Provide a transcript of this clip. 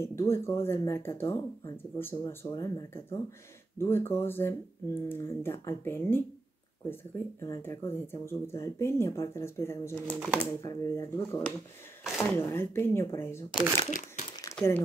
Due cose al mercato, anzi forse una sola al mercato, due cose al Penny. Questa qui è un'altra cosa, iniziamo subito dal Penny, a parte la spesa che mi sono dimenticata di farvi vedere due cose. Allora, al Penny ho preso questo, che era in